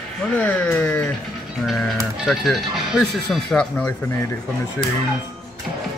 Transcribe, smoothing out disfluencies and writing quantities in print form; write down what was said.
Money! Yeah, take it. At least it's some shrapnel if I need it for machines.